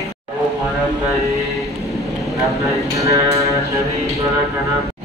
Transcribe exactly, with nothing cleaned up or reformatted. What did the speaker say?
Allahumma labbaik, labbaik la syarika laka.